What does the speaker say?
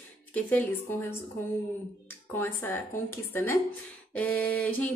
Fiquei feliz com essa conquista, né? Gente,